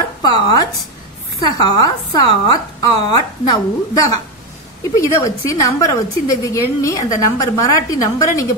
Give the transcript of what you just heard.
5 6 7 8 9 10. இப்போ இதை வச்சு நம்பரை வச்சு இந்த இதை எண்ணி அந்த நம்பர் மராட்டி நம்பரை நீங்க.